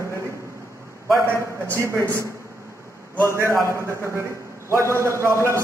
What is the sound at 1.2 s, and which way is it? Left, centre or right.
Speech, right.